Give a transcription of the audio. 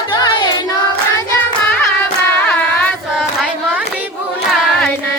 એનો વ્રજમાં વાસ, ભાઈ બંધી ભૂલાય.